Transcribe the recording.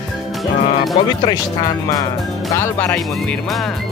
पवित्र स्थानमा तालबाराही मन्दिरमा।